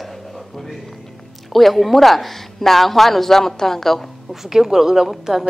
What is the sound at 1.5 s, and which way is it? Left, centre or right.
Speech, centre.